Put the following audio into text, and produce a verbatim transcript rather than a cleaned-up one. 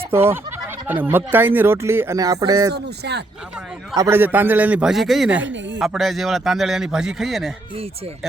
તો અને મકાઈની રોટલી અને આપણે સરસોનું શાક. આપણે જે તાંદળિયાની ભાજી કહીએ ને, આપણે જે ઓલા તાંદળિયાની ભાજી ખાઈએ ને ઈ છે.